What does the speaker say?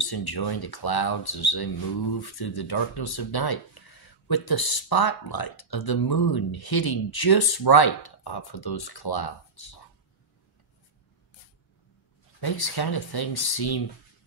Enjoying the clouds as they move through the darkness of night, with the spotlight of the moon hitting just right off of those clouds. Makes kind of things seem